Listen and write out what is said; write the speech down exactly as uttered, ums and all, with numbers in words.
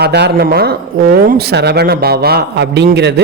சாதாரணமாக ஓம் சரவண பவா அப்படிங்கிறது.